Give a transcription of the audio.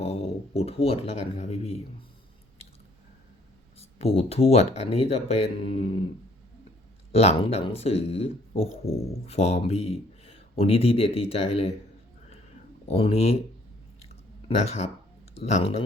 ปู่ทวดแล้วกันครับพี่ๆปู่ทวดอันนี้จะเป็น หลังหนังสือโอ้โหฟอร์มพี่ องค์นี้ทีเด็ดดีใจเลย องค์นี้ นะครับ หลังหนัง